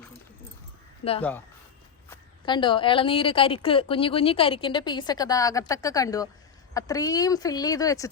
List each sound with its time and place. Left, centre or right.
1.0 s speech: left
2.0 s a woman's voice: centre